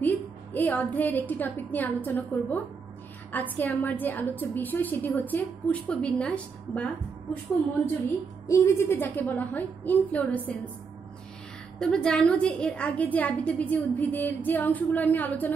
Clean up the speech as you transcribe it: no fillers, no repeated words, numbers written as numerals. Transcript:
এই অধ্যায়ের একটি টপিক নিয়ে আলোচনা করব। আজকে আমার যে আলোচ্য বিষয় সেটি হচ্ছে পুষ্পবিন্যাস বা পুষ্পমঞ্জরি, ইংরেজিতে যাকে বলা হয় ইনফ্লোরোসেন্স। তোমরা জানো যে এর আগে যে আবৃতবীজী উদ্ভিদের যে অংশগুলো আমি আলোচনা